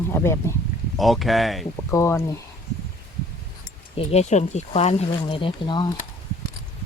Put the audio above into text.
เอาแบบนี้ Okay. อุปกรณ์นี่ เดี๋ยวยายชมสิควานให้เบิ่งเลยเด้อพี่น้อง